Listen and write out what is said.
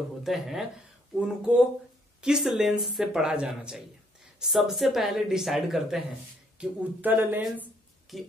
होते हैं उनको किस लेंस से पढ़ा जाना चाहिए। सबसे पहले डिसाइड करते हैं कि उत्तल लेंस कि